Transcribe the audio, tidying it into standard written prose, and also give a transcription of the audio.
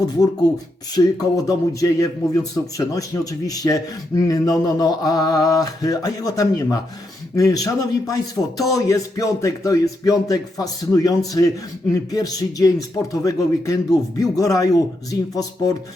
Podwórku, przy koło domu dzieje, mówiąc to przenośnie oczywiście, no, a jego tam nie ma. Szanowni Państwo, to jest piątek, fascynujący pierwszy dzień sportowego weekendu w Biłgoraju z Infosport.